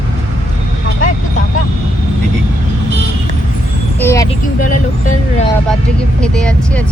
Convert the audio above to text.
তাকা একটু তাকা। এই অ্যাটিটিউডওয়ালা লোকটার বার্থডে গিফট নিতে যাচ্ছি।